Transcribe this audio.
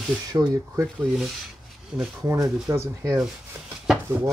Just show you quickly in a corner that doesn't have the